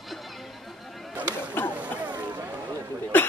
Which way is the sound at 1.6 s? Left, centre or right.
Left.